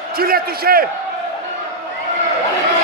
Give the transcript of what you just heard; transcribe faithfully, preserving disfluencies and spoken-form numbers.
Tu l'as touché.